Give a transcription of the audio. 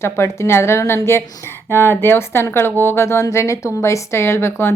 ಇಷ್ಟಪಡ್ತೀನಿ. ಅದರಲ್ಲೂ ನನಗೆ ದೇವಸ್ಥಾನಗಳಿಗೆ ಹೋಗೋದು ಅಂದ್ರೇ ತುಂಬ ಇಷ್ಟ ಹೇಳಬೇಕು.